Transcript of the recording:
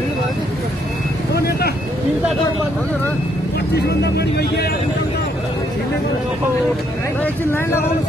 एकछिन लाइन लगाउनु।